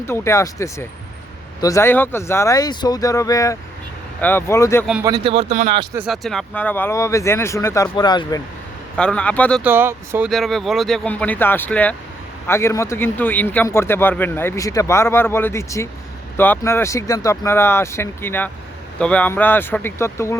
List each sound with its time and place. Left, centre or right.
0.0 s speech: centre
5.0 s speech: centre
5.9 s speech: centre
9.0 s speech: centre
9.6 s speech: centre